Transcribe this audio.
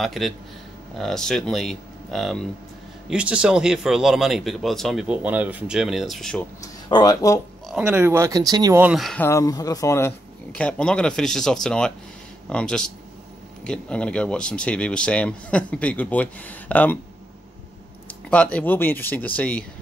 Marketed. Certainly used to sell here for a lot of money, but by the time you bought one over from Germany, that's for sure. All right, well, I'm going to continue on. I've got to find a cap. I'm not going to finish this off tonight. I'm going to go watch some TV with Sam. Be a good boy. But it will be interesting to see.